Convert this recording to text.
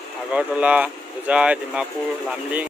Agartala, Hojai, Dimapur, Lumding.